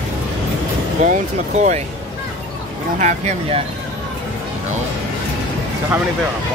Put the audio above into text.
Bones McCoy. We don't have him yet. No. So how many there are?